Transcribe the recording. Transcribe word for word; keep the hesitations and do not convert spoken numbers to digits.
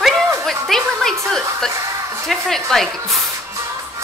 Where do they went like to like different like.